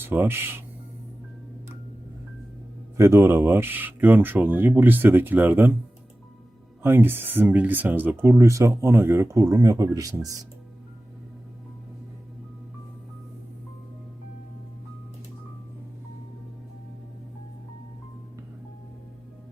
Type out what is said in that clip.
Var. Fedora var. Görmüş olduğunuz gibi bu listedekilerden hangisi sizin bilgisayarınızda kuruluysa ona göre kurulum yapabilirsiniz.